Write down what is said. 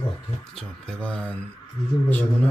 것 같아요. 그쵸. 배관 이중 배관이나. 치고는.